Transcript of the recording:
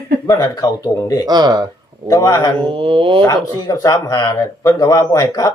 มันหันเข้าตรงเด้ เออ แต่ว่าหัน โอ้ 34กับ35น่ะเพิ่นก็ว่าบ่ให้กลับ